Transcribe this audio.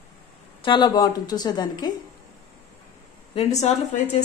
చాలా బాగుంటుంది చూసేదానికి. 2 సార్లు ఫ్రై చేసి.